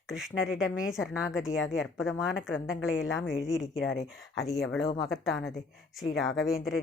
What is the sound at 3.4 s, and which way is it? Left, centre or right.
Speech, left.